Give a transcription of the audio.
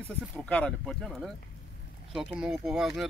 И са си прокарали пътя, нали? Защото много по-важно е.